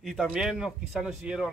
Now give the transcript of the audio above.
Y también quizás nos hicieron.